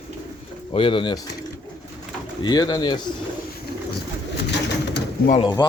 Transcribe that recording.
O, jeden jest. Jeden jest malowany.